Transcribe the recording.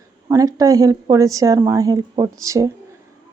অনেকটাই হেল্প করেছে আর মা হেল্প করছে।